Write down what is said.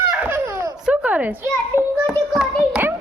શું કરે છે? એમ.